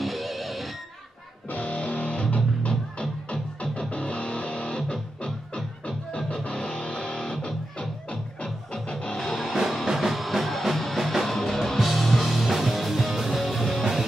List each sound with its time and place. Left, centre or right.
0.0 s music: centre
1.5 s music: left
9.2 s music: centre
11.3 s music: centre